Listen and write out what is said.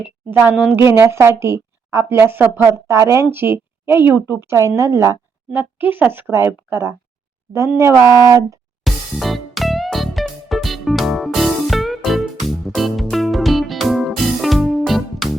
जाणून घेण्यासाठी आपल्या सफर ताऱ्यांची या यूट्यूब चॅनलला नक्की सबस्क्राईब करा. धन्यवाद.